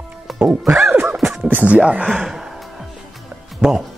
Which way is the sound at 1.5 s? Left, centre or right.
Right.